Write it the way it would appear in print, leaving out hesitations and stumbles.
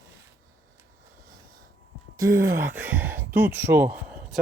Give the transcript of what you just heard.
Так, тут що?